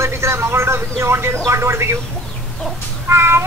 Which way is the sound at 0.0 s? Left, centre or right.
Right.